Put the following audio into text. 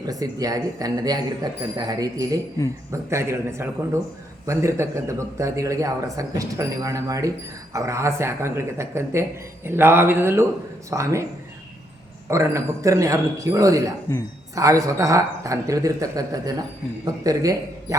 ಪ್ರಸಿದ್ಧಿಯಾಗಿ ತನ್ನದೇ ಆಗಿರ್ತಕ್ಕಂತಹ ರೀತಿಯಲ್ಲಿ ಭಕ್ತಾದಿಗಳನ್ನು ಸೆಳ್ಕೊಂಡು ಬಂದಿರತಕ್ಕಂಥ ಭಕ್ತಾದಿಗಳಿಗೆ ಅವರ ಸಂಕಷ್ಟಗಳ ನಿವಾರಣೆ ಮಾಡಿ ಅವರ ಆಸೆ ಆಕಾಂಕ್ಷೆಗೆ ತಕ್ಕಂತೆ ಎಲ್ಲ ವಿಧದಲ್ಲೂ ಸ್ವಾಮಿ ಅವರನ್ನು ಭಕ್ತರನ್ನು ಯಾರನ್ನು ಕೇಳೋದಿಲ್ಲ. ತಾವೇ ಸ್ವತಃ ತಾನು ತಿಳಿದಿರ್ತಕ್ಕಂಥದ್ದನ್ನು ಭಕ್ತರಿಗೆ.